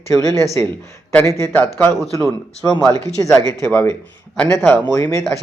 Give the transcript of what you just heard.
ठेवलेले असेल त्यांनी ते तात्काळ उचलून स्वमालकीचे जागेत ठेवावे, अन्यथा मोहिमेत अशा.